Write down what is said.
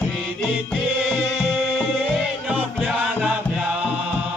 Cri di tini, o fleana mea.